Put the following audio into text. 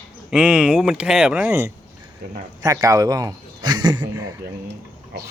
อู้มันแคบนะ ขนาด ถ้าเก่าไปเปล่า ข้างนอกยังเอา